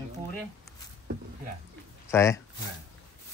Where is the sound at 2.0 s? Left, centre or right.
Centre.